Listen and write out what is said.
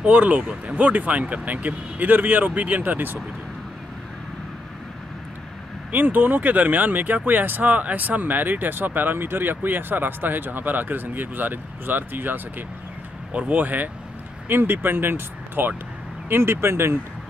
और लोग होते हैं, वो डिफाइन करते हैं कि इधर we are obedient or disobedient। इन दोनों के दरमियान में क्या कोई ऐसा ऐसा मेरिट, ऐसा पैरामीटर या कोई ऐसा रास्ता है जहाँ पर आकर ज़िंदगी गुजार दी जा सके? और वो है independent thought, independent.